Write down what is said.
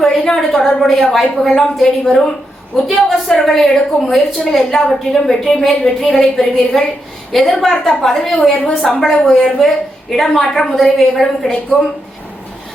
வெளிநாடு தொடர்புடைய வாய்ப்புகள்லாம் தேடி வரும். உத்தியோகஸ்தர்கள் எடுக்கும் முயற்சிகள் எல்லாவற்றிலும் வெற்றி மேல் வெற்றிகளை பெறுவீர்கள். எதிர்பார்த்த பதவி உயர்வு, சம்பள உயர்வு, இடமாற்றம் முதலியவைகளும் கிடைக்கும்.